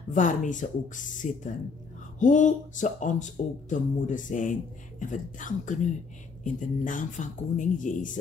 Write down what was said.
Waarmee ze ook zitten. Hoe ze ons ook te moede zijn. En we danken u in de naam van Koning Jezus.